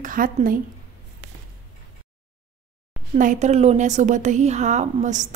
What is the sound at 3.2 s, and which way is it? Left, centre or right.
A woman's voice, right.